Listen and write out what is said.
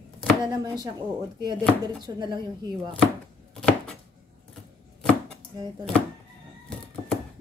Wala naman siyang uod, kaya dire-diretso na lang yung hiwa ko. Ganito lang.